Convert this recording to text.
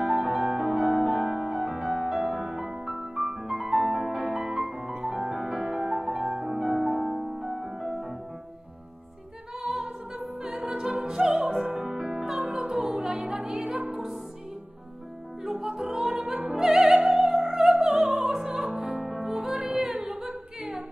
Si te vaso t'afferra cianciosa, tanno tu l'hai da dire accussì. Lo patrone per te non riposa, poveriello perché.